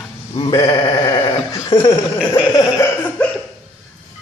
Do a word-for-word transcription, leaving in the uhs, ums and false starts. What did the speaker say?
Mbak.